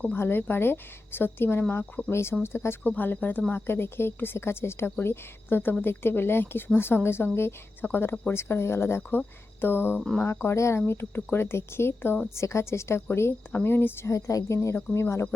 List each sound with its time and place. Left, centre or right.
0.1 s a woman's voice: left
2.8 s a woman's voice: left
14.1 s a woman's voice: left